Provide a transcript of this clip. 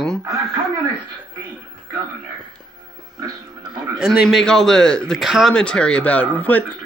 And they make all the commentary about what